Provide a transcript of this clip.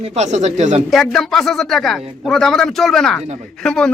5000 টাকা যান। একদম 5000 টাকা, কোনো দামাদামি চলবে না। জি না ভাই। বন্ধু।